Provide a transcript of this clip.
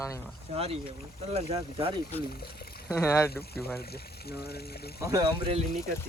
પાણીમાં. જારી છે તલ્લા જારી ખુલી. હા, ડૂબકી મારી દે. હવે અમરેલી નીકળતી.